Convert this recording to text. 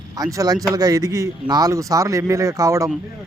అంచెలంచెలుగా ఎదిగి 4 సార్లు ఎమ్మెల్యే కావడం.